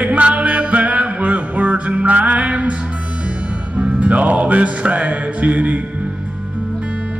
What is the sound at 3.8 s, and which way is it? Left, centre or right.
Music, right.